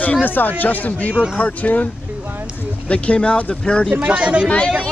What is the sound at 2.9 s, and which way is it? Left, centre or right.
Speech, left.